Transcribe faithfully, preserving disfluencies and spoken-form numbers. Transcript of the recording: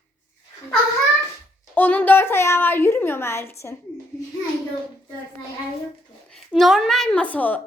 Aha. Onun dört ayağı var, yürümüyor mu Elçin? Yok, dört ayağı yok ki. Normal masa.